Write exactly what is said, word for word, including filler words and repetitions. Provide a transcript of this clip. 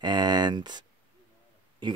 And you